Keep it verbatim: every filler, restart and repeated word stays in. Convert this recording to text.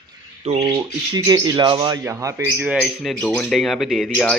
तो इसी के अलावा यहाँ पे जो है इसने दो अंडे यहाँ पे दे दिया।